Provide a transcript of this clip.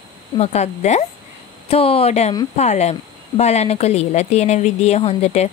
මොකක්ද? තෝඩම් පළම්. බලන්නකො ලියලා තියෙන විදිය හොඳට.